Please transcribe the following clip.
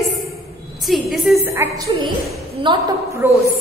See, this is actually not a prose.